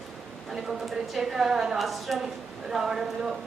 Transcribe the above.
మనకు ఒక ప్రత్యేక రాష్ట్రం రావడంలో.